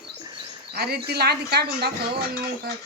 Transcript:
अरे, तिला आधी काढून दाखव आणि मग.